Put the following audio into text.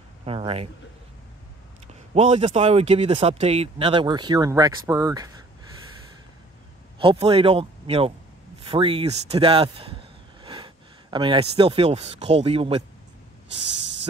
All right. Well, I just thought I would give you this update now that we're here in Rexburg. Hopefully I don't, you know, freeze to death. I mean, I still feel cold even with